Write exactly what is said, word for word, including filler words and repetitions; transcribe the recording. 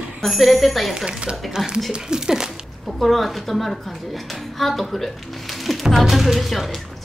忘れてた優しさって感じ。心温まる感じでした。ハートフル。ハートフル賞です。こち